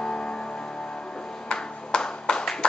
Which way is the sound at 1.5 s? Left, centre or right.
Left.